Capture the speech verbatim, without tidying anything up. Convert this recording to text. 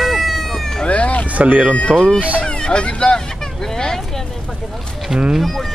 Salieron todos. Mm.